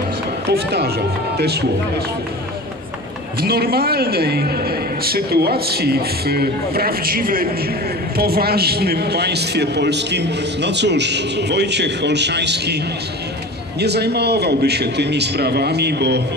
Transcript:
Powtarzam te słowa. W normalnej sytuacji, w prawdziwym, poważnym państwie polskim, no cóż, Wojciech Olszański nie zajmowałby się tymi sprawami, bo